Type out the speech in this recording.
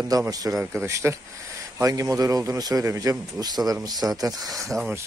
De amortisör arkadaşlar. Hangi model olduğunu söylemeyeceğim. Ustalarımız zaten amortisör.